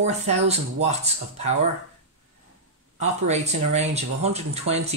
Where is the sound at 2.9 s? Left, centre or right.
Centre.